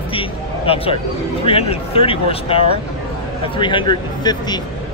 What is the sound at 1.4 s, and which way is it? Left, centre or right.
Speech, left.